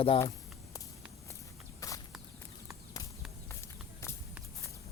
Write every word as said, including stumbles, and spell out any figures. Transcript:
Daan.